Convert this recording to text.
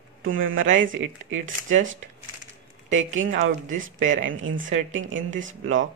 To memorize it, it's just taking out this pair and inserting in this block.